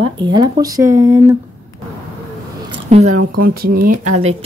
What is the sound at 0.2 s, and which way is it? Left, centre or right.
Speech, centre.